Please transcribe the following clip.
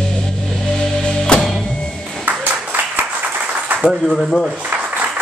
Thank you very much.